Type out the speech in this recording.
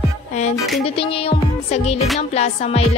And pindutin nyo yung sa gilid ng plus sa may